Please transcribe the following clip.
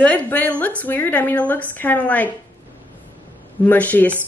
Good, but it looks weird. I mean, it looks kind of like mushy.